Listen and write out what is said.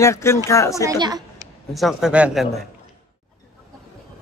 Tanyakeun ka si Nanya. Sok tanyakeun teh.